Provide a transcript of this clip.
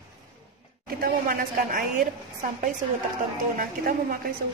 Kita memanaskan air sampai suhu tertentu. Nah, kita memakai suhu.